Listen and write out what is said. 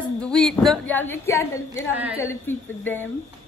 Do it, no, yeah, you can't tell, you have to tell the people them.